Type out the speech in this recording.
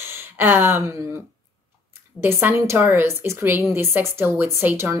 The Sun in Taurus is creating this sextile with Saturn